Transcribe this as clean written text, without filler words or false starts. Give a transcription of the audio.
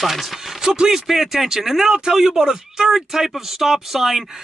Signs. So please pay attention. And then I'll tell you about a third type of stop sign.